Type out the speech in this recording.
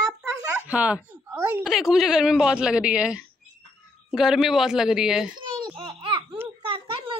हाँ देखो मुझे गर्मी बहुत लग रही है, गर्मी बहुत लग रही है।